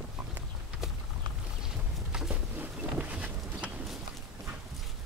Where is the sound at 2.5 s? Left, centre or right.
Right.